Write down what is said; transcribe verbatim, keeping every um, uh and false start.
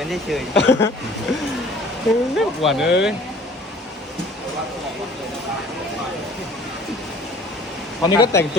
กันเฉย เฮ้ยหวานเอ้ย ตอนนี้ก็แต่งตัว